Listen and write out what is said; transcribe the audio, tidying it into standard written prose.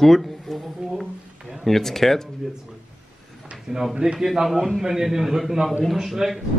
Gut. Jetzt Cat. Genau, Blick geht nach unten, wenn ihr den Rücken nach oben streckt.